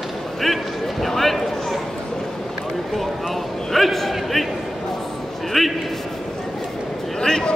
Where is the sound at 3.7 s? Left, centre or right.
Centre.